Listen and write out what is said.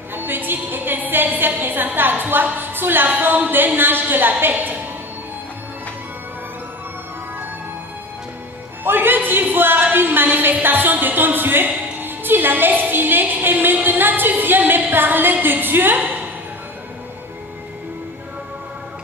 La petite étincelle s'est présentée à toi sous la forme d'un ange de la bête. Au lieu d'y voir une manifestation de ton Dieu, tu la laisses filer et maintenant tu viens me parler de Dieu.